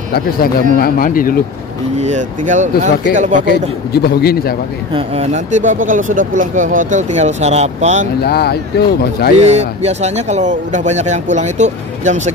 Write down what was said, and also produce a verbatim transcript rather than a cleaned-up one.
Tapi saya nggak mau mandi dulu. Iya, tinggal nanti terus pakai pakai kalau Bapak udah jubah begini saya pakai. Heeh, nanti Bapak kalau sudah pulang ke hotel tinggal sarapan. Nah, itu maksud saya. Di, biasanya kalau udah banyak yang pulang itu jam.